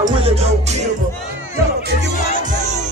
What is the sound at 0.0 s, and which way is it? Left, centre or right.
Music, right.